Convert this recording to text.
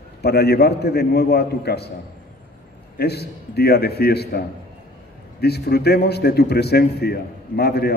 Para llevarte de nuevo a tu casa. Es día de fiesta. Disfrutemos de tu presencia, Madre.